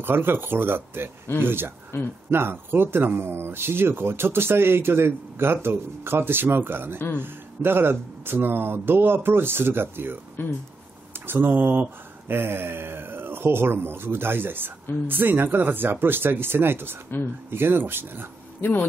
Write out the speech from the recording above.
変わるから心だって言うじゃん。なあ、心ってのはもう始終こうちょっとした影響でガラッと変わってしまうからね。だから、どうアプローチするかっていう、方法論もすごく大事だしさ、常に何かの形でアプローチしてないとさ、いけないかもしれないな。でも。